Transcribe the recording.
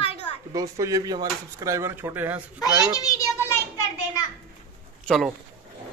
तो दोस्तों ये भी हमारे सब्सक्राइबर छोटे हैं सब्सक्राइबर। वीडियो को लाइक कर देना। चलो।